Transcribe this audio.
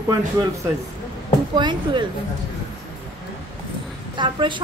2.12 size. 2.12। তারপরে।